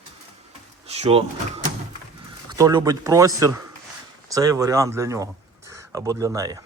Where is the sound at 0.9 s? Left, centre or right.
Centre.